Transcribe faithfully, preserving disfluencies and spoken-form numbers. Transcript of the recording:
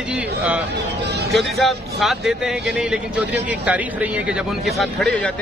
जी, चौधरी साहब साथ देते हैं कि नहीं, लेकिन चौधरियों की एक तारीख रही है कि जब उनके साथ खड़े हो जाते।